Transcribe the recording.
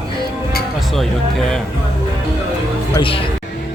가스가 이렇게 아이씨.